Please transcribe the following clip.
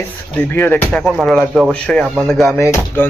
Video দেখতে থাকুন, ভালো লাগবে অবশ্যই। আপনাদের গ্রামে।